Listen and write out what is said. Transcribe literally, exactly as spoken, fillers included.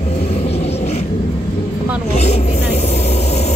Come on, Wolfie, be nice.